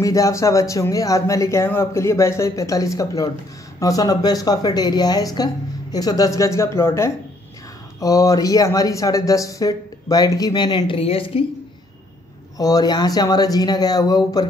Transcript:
उम्मीद है आप सब अच्छे होंगे। आज मैं लेके आया हूँ आपके लिए 22 बाई 45 का plot. 990 square feet area है इसका, 110 गज का प्लॉट है। और ये हमारी 10.5 फीट वाइड की मेन एंट्री है इसकी। और यहाँ से हमारा जीना गया हुआ ऊपर।